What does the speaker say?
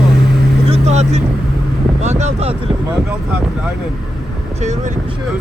Bugün tatil. Mangal tatili bugün. Mangal tatili aynen. Çevirmelik bir şey yok.